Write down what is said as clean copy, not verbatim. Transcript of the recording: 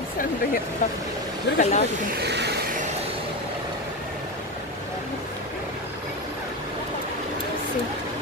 Kalaki. See.